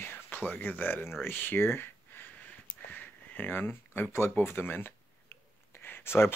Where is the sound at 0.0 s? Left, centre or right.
Left.